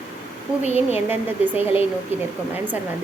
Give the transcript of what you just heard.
புவியின் எந்தெந்த திசைகளை நோக்கி நிற்கும்? ஆன்சர் வந்து